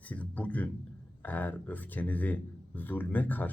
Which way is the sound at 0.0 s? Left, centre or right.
Centre.